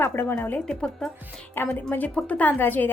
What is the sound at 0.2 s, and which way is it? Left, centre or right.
Speech, left.